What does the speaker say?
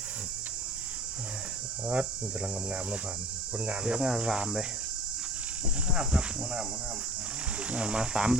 ครับมันกำลังงามๆเนาะผ่านผลงานครับ เหลืองอารามเลย งามครับหัวหน้าหัวหน้า มาสาม